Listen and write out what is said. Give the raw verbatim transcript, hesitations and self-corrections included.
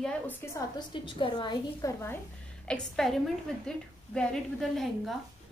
है उसके साथ तो स्टिच करवाएं ही करवाएं। Experiment with it, wear it with a lehenga.